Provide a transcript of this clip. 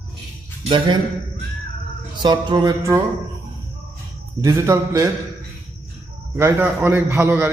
দেখেন, চট্ট metro digital plate, গাড়িটা অনেক ভালো গাড়ি।